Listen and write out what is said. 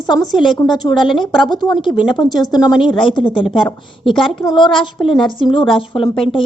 సమస్య లేకుండా చూడాలని ప్రభుత్వానికి విన్నపం చేస్తున్నామని రైతులు తెలిపారు. ఈ కార్యక్రమంలో రాశిపల్లి నరసింహులు, రాశిఫలం పెంటయ్య,